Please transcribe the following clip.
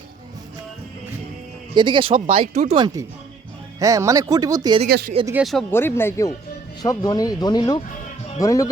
এদিকে সব বাইক 220, হ্যাঁ মানে কোটিপতি। এদিকে এদিকে সব গরিব নাই কেউ, সব ধনী ধনী লোক, ধনী লোক।